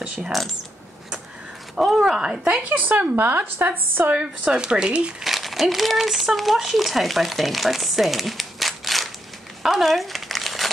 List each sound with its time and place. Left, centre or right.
2.0 s speech: centre
2.8 s a woman's voice: right
4.2 s speech: centre
5.2 s speech: centre
9.6 s crumpling: centre